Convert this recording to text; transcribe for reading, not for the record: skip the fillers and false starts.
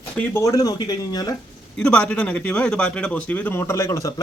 അപ്പോൾ ഈ ബോർഡിൽ നോക്കി കഴിഞ്ഞാൽ ഇത് ബാറ്ററിയുടെ നെഗറ്റീവ്, ഇത് ബാറ്ററിയുടെ പോസിറ്റീവ്, ഇത് മോട്ടറിലേക്കുള്ള സപ്ലൈ.